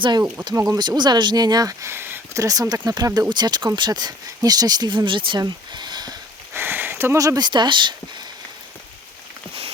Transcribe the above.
Rodzaju, to mogą być uzależnienia, które są tak naprawdę ucieczką przed nieszczęśliwym życiem. To może być też